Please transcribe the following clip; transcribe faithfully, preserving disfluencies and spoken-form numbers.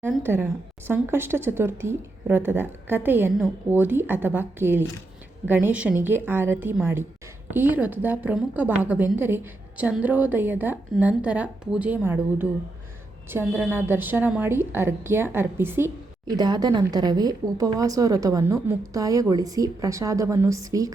ನಂತರ ಸಂಕಷ್ಟ ಚತುರ್ಥಿ ವ್ರತದ ಕಥೆಯನ್ನು ಓದಿ ಅಥವಾ ಕೇಳಿ. ಗಣೇಶನಿಗೆ ಆರತಿ ಮಾಡಿ. ಈ ವ್ರತದ ಪ್ರಮುಖ ಭಾಗವೆಂದರೆ ಚಂದ್ರೋದಯದ ನಂತರ ಪೂಜೆ ಮಾಡುವುದು. ಚಂದ್ರನ ದರ್ಶನ ಮಾಡಿ ಅರ್ಘ್ಯ ಅರ್ಪಿಸಿ. ಇದಾದ ನಂತರವೇ ಉಪವಾಸ ವ್ರತವನ್ನು ಮುಕ್ತಾಯಗೊಳಿಸಿ ಪ್ರಸಾದವನ್ನು ಸ್ವೀಕರಿಸಿ.